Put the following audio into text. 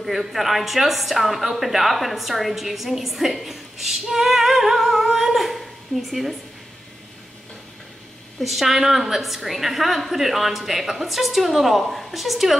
Goop that I just opened up and have started using is the ShineOn. Can you see this? The ShineOn Lipscreen. I haven't put it on today, but let's just do a little, let's just do a